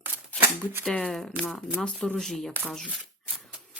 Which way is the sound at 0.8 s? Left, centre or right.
Left.